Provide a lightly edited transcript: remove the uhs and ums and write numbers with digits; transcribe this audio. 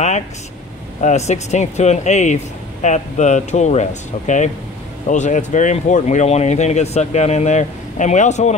Max 16th to an eighth at the tool rest, okay? It's very important. We don't want anything to get sucked down in there. And we also want to